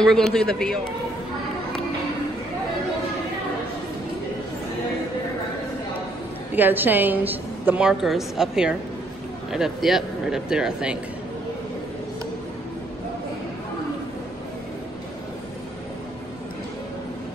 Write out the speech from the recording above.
We're gonna do the VR. You gotta change the markers up here. Right up, yep, right up there, I think.